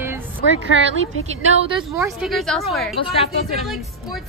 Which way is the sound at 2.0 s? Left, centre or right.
Centre.